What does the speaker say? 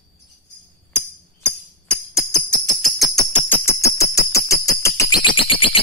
(no speech)